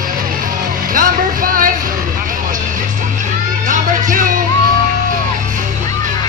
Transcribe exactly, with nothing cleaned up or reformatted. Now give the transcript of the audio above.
Number five. Number two.